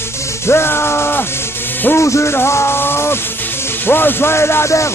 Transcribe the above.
Yeah. Who's in the house? What's right out there?